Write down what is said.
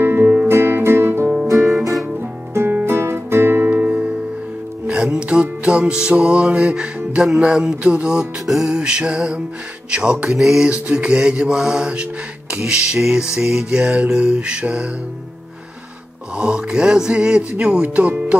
Nem tudtam szólni, de nem tudott ő sem, csak néztük egymást kissé szégyellősen. A kezét nyújtotta.